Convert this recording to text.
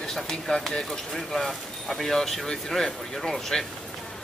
Esta finca antes de construirla a mediados del siglo XIX? Pues yo no lo sé.